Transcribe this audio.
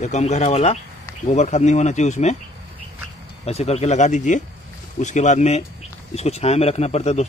या कम गहरा वाला, गोबर खाद नहीं होना चाहिए उसमें, ऐसे करके लगा दीजिए। उसके बाद में इसको छाया में रखना पड़ता है दोस्तों।